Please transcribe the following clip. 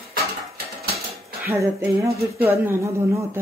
आ जाते हैं और फिर उसके बाद नहाना धोना होता है।